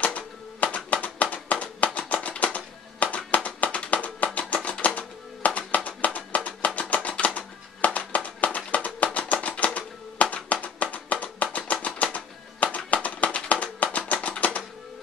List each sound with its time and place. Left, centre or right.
0.0 s typewriter: left
1.0 s a sound: left
2.2 s typewriter: left
3.4 s music: left
11.5 s typewriter: left
12.7 s music: left